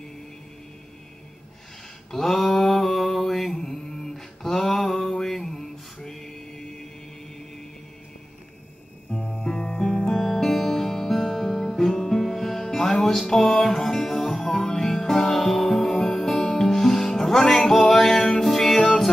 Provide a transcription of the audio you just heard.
Blowing, blowing free. I was born on the holy ground, a running boy in fields.